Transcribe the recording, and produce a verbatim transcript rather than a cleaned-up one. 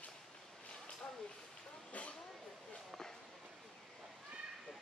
Ah mais c'est incroyable, c'est incroyable.